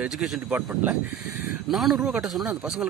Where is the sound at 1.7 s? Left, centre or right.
Centre.